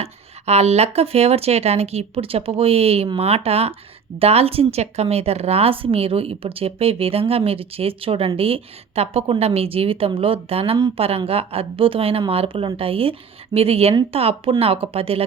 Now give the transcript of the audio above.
ఆ luck favour చేయడానికి ఇప్పుడు చెప్పబోయే ఈ మాట దాల్చిన చెక్క మీద రాసి మీరు ఇప్పుడు చెప్పే విధంగా మీరు చేసి చూడండి. తప్పకుండా మీ జీవితంలో ధనం పరంగా అద్భుతమైన మార్పులు ఉంటాయి. మీరు ఎంత అప్పున్నా ఒక 10